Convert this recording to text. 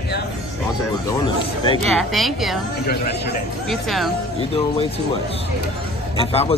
Multiple donuts. Thank you. Yeah, thank you. Enjoy the rest of your day. You too. You're doing way too much. If I was